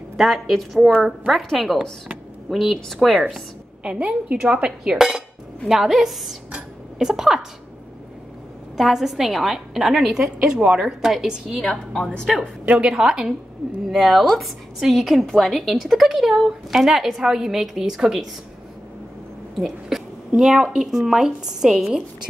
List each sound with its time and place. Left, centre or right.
0.2 s a woman's voice: centre
3.8 s dishes: right
5.7 s a woman's voice: centre
8.7 s a woman's voice: centre
11.7 s a woman's voice: centre
12.6 s a woman's voice: right
12.9 s a woman's voice: centre
13.8 s a woman's voice: centre
19.6 s a woman's voice: centre